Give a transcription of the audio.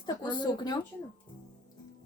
Таку сукню.